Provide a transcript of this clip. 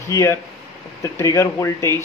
Here the trigger voltage.